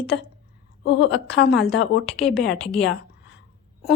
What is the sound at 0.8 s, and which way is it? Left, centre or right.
Speech, left.